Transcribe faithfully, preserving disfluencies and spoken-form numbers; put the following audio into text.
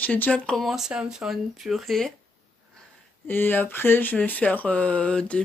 J'ai déjà commencé à me faire une purée. Et après, je vais faire euh, des